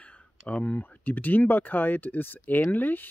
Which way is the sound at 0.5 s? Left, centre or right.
Left.